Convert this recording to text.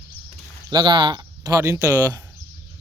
แล้วก็ถอดอินเตอร์